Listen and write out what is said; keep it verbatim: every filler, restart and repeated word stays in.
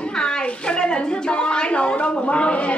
Hai, cho nên là chị chưa có final đâu mà mơ.